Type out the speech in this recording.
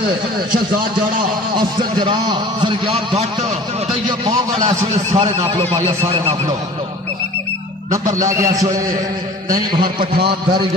شہزاد جاڑا، افضل جراح، زریاب بٹ، طیب مونگ والا، ایس ویلے سارے نپ لو بھائیا، سارے نپ لو۔ نمبر لے گیا ایس ویلے نعیم ہر پٹھان، ویری۔